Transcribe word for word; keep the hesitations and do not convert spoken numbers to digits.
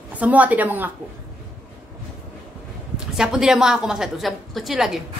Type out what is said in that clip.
Semua tidak mengaku. Saya pun tidak mengaku masa itu. Saya kecil lagi.